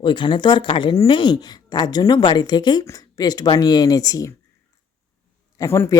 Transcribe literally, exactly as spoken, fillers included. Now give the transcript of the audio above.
ওইখানে তো আর কারেন্ট নেই, তার জন্য বাড়ি থেকেই পেস্ট বানিয়ে এনেছি। এখন।